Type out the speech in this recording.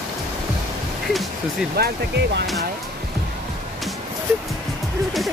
सुशील। Mobile त केही भएन है।